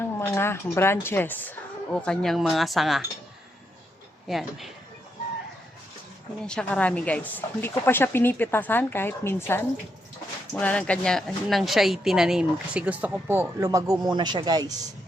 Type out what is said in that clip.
Mga branches o kanyang mga sanga. Yan. Ganyan siya karami, guys. Hindi ko pa siya pinipitasan kahit minsan. Mula nang siya itinanim. Kasi gusto ko po lumago muna siya, guys.